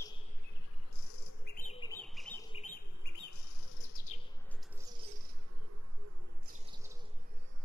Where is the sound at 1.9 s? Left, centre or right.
Centre.